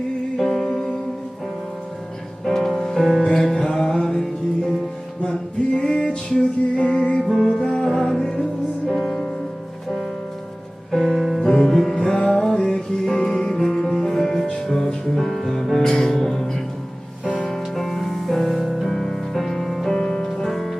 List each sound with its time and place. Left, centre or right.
0.3 s music: centre
2.5 s music: centre
10.9 s music: centre
11.4 s music: centre
11.9 s music: left; by 20.0 s centre
20.0 s music: left
20.2 s music: centre